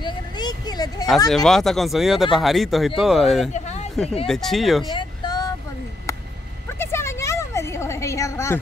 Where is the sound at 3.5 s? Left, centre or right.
Left.